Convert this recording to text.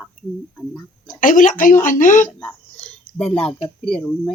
Akong anak. Ay, wala kayong anak. Dalaga pero may.